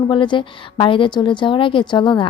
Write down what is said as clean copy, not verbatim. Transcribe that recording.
বলে যে বাড়িতে চলে যাওয়ার আগে চলো না।